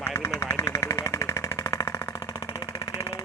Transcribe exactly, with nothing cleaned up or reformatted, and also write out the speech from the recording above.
ไหวหรือไม่ไหวนี่มาดูครับนี่ ยกเป็นกิโล